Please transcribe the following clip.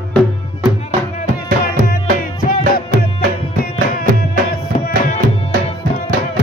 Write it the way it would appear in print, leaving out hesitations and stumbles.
نری نری خوله دې جوړه په تندي ده لاسوه.